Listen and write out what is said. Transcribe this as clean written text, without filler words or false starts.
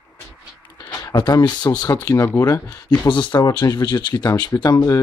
A tam są schodki na górę i pozostała część wycieczki tam śpi. Tam